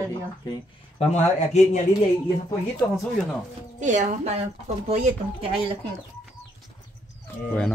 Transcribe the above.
Sí. Vamos a ver, aquí, doña Lidia, ¿y esos pollitos son suyos, no? Sí, vamos con pollitos que ahí los tengo. Bueno.